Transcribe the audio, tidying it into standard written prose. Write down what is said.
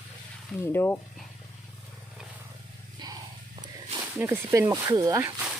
นี่ดก นี่ก็สิเป็นมะเขือ